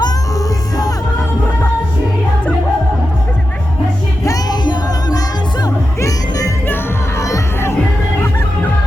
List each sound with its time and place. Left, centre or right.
0.0 s music: left
4.4 s music: left
5.6 s music: left
7.2 s crowd: left